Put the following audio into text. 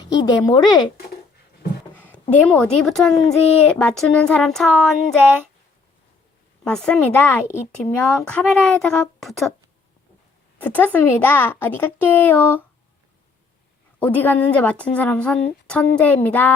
이 네모 어디 붙였는지 맞추는 사람 천재. 맞습니다. 이 뒷면 카메라에다가 붙였습니다. 어디 갈게요? 어디 갔는지 맞춘 사람 천재입니다.